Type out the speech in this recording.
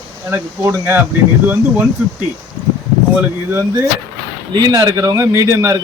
எனக்கு போடுங்க அப்படின்னு. இது வந்து 150 உங்களுக்கு. இது வந்து லீனாக இருக்கிறவங்க, மீடியமாக.